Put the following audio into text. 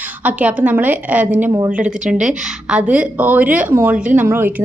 Okay, അപ്പോൾ നമ്മൾ അതിന്റെ മോൾഡ് എടുത്തിട്ടുണ്ട്. അത് ഒരു മോൾഡിൽ നമ്മൾ ഒഴിക്കുന്നത്.